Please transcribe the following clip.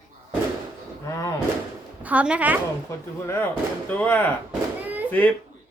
อ้าว พร้อมนะคะ โอ้คนจะพูดแล้วเตรียมตัว10